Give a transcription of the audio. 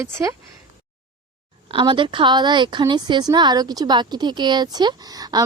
আমাদের খাওয়া দাওয়া এখানে শেষ না, আরও কিছু বাকি থেকে গেছে।